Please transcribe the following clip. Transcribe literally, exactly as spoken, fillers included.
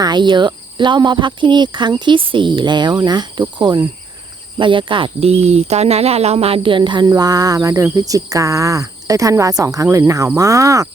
เยอะ เรามาพักที่นี่ครั้งที่สี่แล้วนะทุกคน บรรยากาศดี ตอนนั้นแหละเรามาเดือนธันวา มาเดือนพฤศจิกา เอ้ยธันวาสองครั้งเลยหนาวมาก